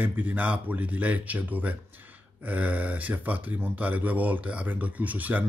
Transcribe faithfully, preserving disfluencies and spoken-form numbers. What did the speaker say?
Di Napoli, di Lecce, dove eh, si è fatto rimontare due volte, avendo chiuso sia a